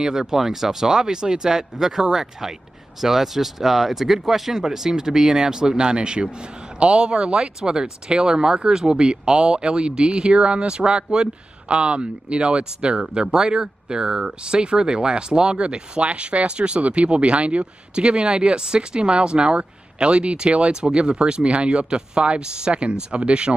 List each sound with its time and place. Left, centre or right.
0.0 s speech: centre